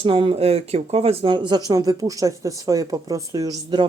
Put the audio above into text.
Zaczną kiełkować, zaczną wypuszczać te swoje po prostu już zdrowe.